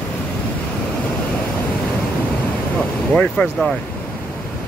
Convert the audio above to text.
Oh, mooi vis daai.